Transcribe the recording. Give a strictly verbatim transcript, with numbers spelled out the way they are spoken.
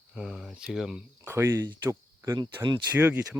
어, 지금 거의 이쪽은 전 지역이.